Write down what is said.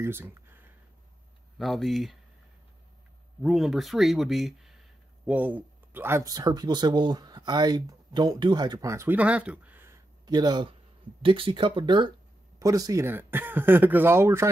Using. Now the rule number 3 would be, well, I've heard people say, well, I don't do hydroponics. Well, you don't have to. Get a Dixie cup of dirt, put a seed in it. Because all we're trying